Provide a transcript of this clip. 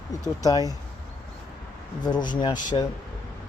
I tutaj wyróżnia się.